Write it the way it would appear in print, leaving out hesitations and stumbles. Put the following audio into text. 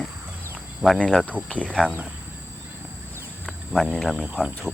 วันนี้เราทุกข์กี่ครั้ง วันนี้เรามีความสุข